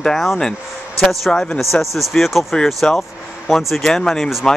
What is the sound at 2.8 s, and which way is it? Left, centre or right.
Speech, centre.